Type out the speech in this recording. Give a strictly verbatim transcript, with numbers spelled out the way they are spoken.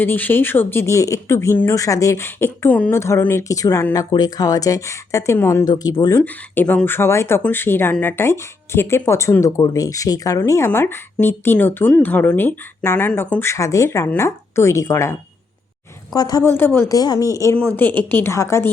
যদি সেই সবজি দিয়ে একটু ভিন্ন স্বাদের, একটু অন্য ধরনের কিছু রান্না করে খাওয়া যায়, তাতে মন্দ কী বলুন? এবং সবাই তখন সেই রান্নাটাই খেতে পছন্দ করবে। সেই কারণেই আমার নিত্য নতুন ধরনের নানান রকম স্বাদের রান্না তৈরি করা। কথা বলতে বলতে আমি এর মধ্যে একটি ঢাকা দিয়ে।